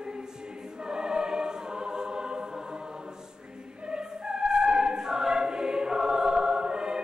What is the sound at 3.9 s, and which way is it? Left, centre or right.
Music, right.